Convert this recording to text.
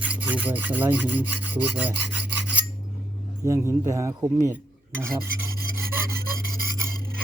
ถูไปสไลด์หินถูไป เอียงหินไปหาคมมีดนะครับ